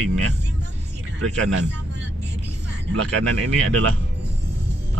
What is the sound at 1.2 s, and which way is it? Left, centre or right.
Speech, right.